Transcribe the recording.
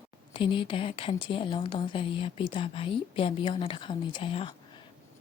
ဒီနေ့တည်းအခန်းကြီးအလုံး30ရပြီးသွားပါပြီ။ပြန်ပြီးတော့နောက်တစ်ခေါက်နေကြရအောင်။